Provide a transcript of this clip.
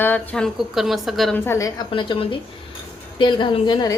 छान कुकर मस्त गरम झालं आहे. आपण याच्यामध्ये तेल घालून घेणार आहे.